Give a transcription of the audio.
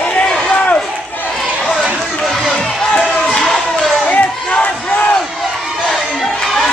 It ain't gross. It's not gross.